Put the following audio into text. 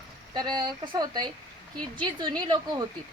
तर कसं होतंय की जी जुनी लोकं होती.